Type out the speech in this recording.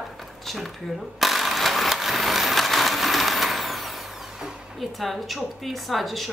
Çırpıyorum. Yeterli. Çok değil. Sadece şöyle.